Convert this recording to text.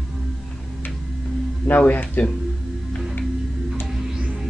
Now we have to.